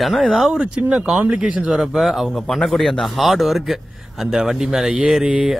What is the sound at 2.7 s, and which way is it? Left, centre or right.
Speech, centre.